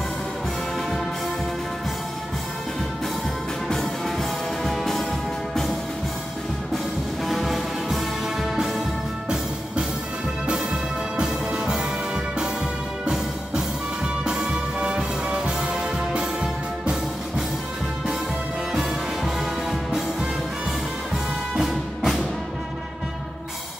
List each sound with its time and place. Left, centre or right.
3.6 s music: centre
7.2 s music: centre
10.4 s music: centre
14.0 s music: centre
18.7 s music: centre
21.5 s music: centre